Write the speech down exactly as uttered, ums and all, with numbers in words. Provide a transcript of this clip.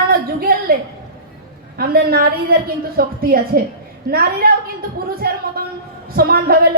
যুগের আমাদের নারীদের কিন্তু শক্তি আছে, নারীরাও কিন্তু পুরুষের মতন সমানভাবে।